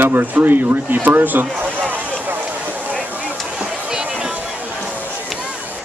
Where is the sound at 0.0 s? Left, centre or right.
Right.